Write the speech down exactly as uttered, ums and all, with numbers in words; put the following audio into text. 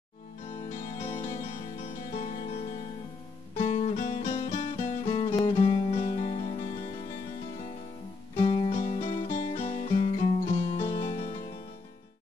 (no speech)